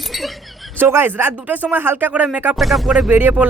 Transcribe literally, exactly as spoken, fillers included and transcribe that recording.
So guys, রাত দুটোর সময় হালকা করে makeup take up করে বেরিয়ে পড়লাম।